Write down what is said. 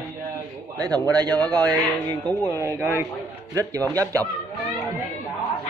Lấy thùng qua đây cho bà coi nghiên cứu coi rít gì mà không dám chụp.